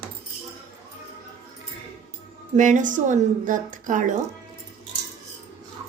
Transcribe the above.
ಮೆಣಸು ಒಂದು 10 ಕಾಳು.